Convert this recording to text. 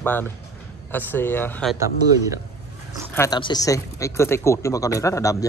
Ba này, AC 280 gì đó, 28cc, cái cưa tay cụt nhưng mà con này rất là đầm nhé.